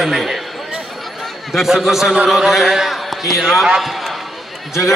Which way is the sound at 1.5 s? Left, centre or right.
Centre.